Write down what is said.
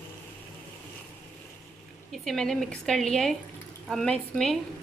इसे मैंने मिक्स कर लिया है। अब मैं इसमें